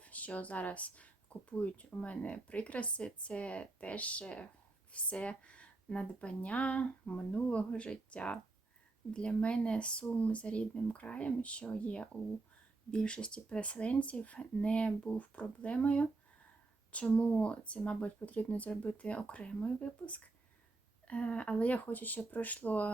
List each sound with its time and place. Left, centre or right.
0.0 s speech: left